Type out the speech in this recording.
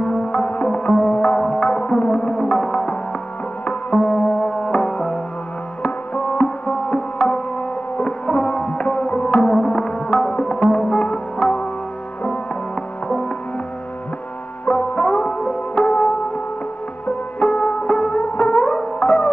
(no speech)